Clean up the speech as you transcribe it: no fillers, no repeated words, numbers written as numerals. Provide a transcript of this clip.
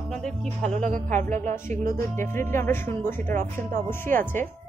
আপনাদের কি ভালো লাগা খারাপ লাগা সেগুলো তো ডেফিনেটলি আমরা শুনবো, সেটার অপশন তো অবশ্যই আছে।